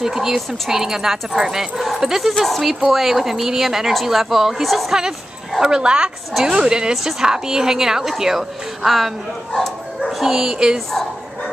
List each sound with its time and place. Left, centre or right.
0.0 s speech: centre
5.6 s a woman's voice: centre
9.5 s bow-wow: centre
10.2 s a woman's voice: centre
10.9 s bow-wow: centre